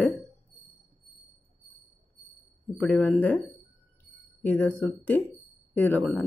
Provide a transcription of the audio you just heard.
இப்படி வந்து இதை சுற்றி இதில் கொண்டாந்து.